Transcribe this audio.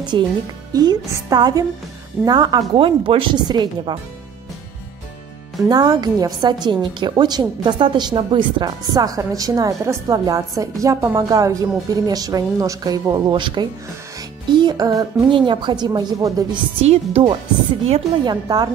Сотейник и ставим на огонь больше среднего. На огне в сотейнике очень достаточно быстро сахар начинает расплавляться. Я помогаю ему, перемешивая немножко его ложкой. И мне необходимо его довести до светло-янтарного.